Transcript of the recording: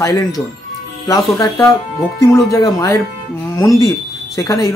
Silent zone, plus ওটা একটা ভক্তিমূলক জায়গা, মায়ের মন্দির, সেখানে।